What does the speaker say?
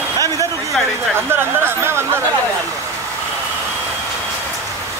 Ma'am इधर रुकिए, अंदर अंदर मैम अंदर।